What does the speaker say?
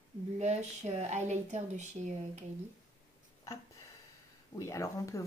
Blush highlighter de chez Kylie. Hop. Oui, alors on peut